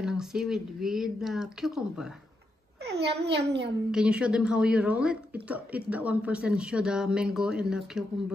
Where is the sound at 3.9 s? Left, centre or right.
Centre.